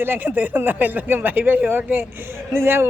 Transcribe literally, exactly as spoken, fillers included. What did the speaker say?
ഇതിലങ്ങ് തീർന്ന. എല്ലാവർക്കും bye bye. Okay, ഇനി ഞാൻ.